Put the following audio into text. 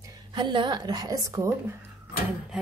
هلا رح اسكب.